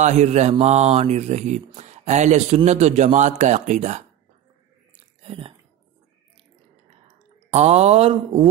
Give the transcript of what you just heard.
बिस्मिल्लाहिर्रहमानिर्रहीम। अहले सुन्नत व जमात का अक़ीदा है ना। और।